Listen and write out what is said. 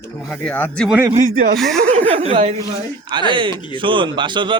আগে আজ জীবনে ব্রিজ দিয়ে আসবো। আরে শোন, বাসর।